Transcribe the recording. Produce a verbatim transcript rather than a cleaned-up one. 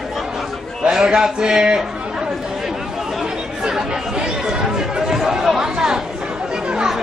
Dai ragazzi!